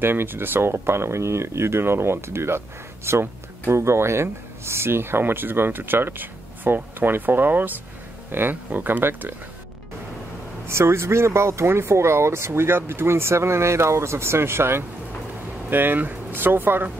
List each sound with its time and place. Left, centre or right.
0.0 s speech: right
10.7 s speech: right
15.7 s speech: right